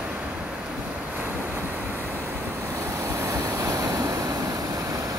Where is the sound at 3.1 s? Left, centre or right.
Right.